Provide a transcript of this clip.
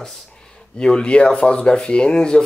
E eu lia a fase do Garth Ennis e eu